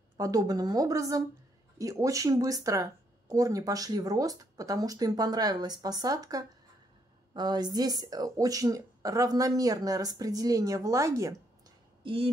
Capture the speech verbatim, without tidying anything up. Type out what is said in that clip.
Подобным образом. И очень быстро корни пошли в рост, потому что им понравилась посадка. Здесь очень равномерное распределение влаги. И